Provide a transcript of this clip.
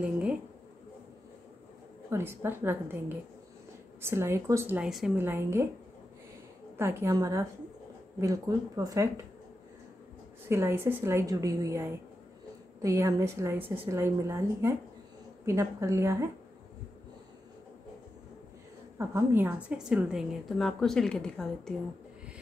लेंगे और इस पर रख देंगे। सिलाई को सिलाई से मिलाएंगे ताकि हमारा बिल्कुल परफेक्ट सिलाई से सिलाई जुड़ी हुई आए। तो ये हमने सिलाई से सिलाई मिला ली है, पिनअप कर लिया है। अब हम यहाँ से सिल देंगे। तो मैं आपको सिल के दिखा देती हूँ।